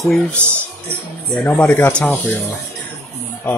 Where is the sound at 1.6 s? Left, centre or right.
Left.